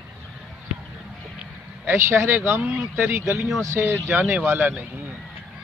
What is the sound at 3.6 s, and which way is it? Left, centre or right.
Speech, right.